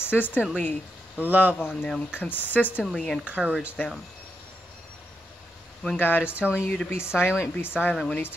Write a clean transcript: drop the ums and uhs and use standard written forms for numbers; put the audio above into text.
Consistently love on them, consistently encourage them. When God is telling you to be silent, be silent. When he's